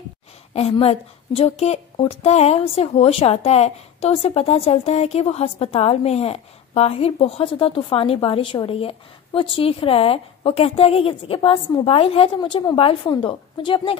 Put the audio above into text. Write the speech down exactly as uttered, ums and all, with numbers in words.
अहमद जो कि उठता है, उसे होश आता है तो उसे पता चलता है कि वो अस्पताल में है। बाहर बहुत ज़्यादा तूफ़ानी बारिश हो रही है। वो चीख रहा है, वो कहता है कि किसी के पास मोबाइल है तो मुझे मोबाइल फ़ोन दो, मुझे अपने।